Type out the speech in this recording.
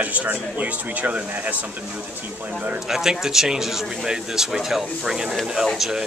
Guys are starting to get used to each other, and that has something to do with the team playing better? I think the changes we made this week helped, bringing in LJ.